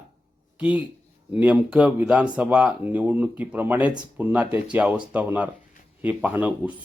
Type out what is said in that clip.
की नेमकं विधानसभा निवडणुकीप्रमाणेच पुन्हा त्याची अवस्था होणार, हे पाहणं उत्सुक.